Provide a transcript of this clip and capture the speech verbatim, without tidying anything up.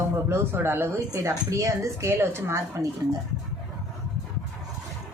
உங்கள் ப்ளவுஸோட அளவு. இப்போ இதை அப்படியே வந்து ஸ்கேலை வச்சு மார்க் பண்ணிக்கிறோங்க.